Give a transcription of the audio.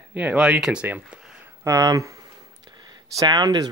Yeah, well, you can see them. Sound is